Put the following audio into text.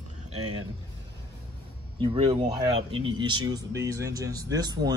And you really won't have any issues with these engines. This one